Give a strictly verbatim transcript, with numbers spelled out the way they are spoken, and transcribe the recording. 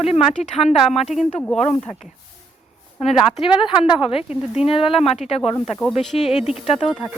বলি মাটি ঠান্ডা, মাটি কিন্তু গরম থাকে, মানে রাত্রিবেলা ঠান্ডা হবে কিন্তু দিনের বেলা মাটিটা গরম থাকে। ও বেশি এই দিকটাতেও থাকে।